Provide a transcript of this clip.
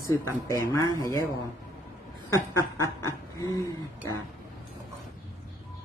ซื้อตำแตงมาให้ยายอ จ้ะ